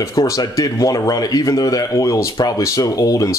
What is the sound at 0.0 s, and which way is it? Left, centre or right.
Speech, left.